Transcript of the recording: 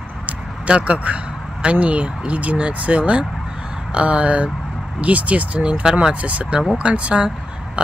Так как они единое целое, естественно, информация с одного конца.